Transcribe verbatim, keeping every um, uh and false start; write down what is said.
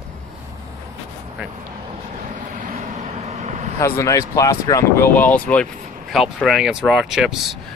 Right. Has the nice plastic around the wheel wells, really helps prevent against rock chips.